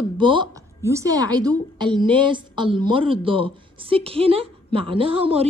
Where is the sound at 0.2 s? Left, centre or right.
Centre.